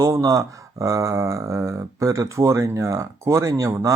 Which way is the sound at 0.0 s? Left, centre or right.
Right.